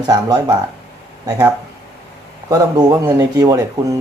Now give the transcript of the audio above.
300 บาท นะครับ ก็ต้องดูว่าเงินใน G Wallet คุณ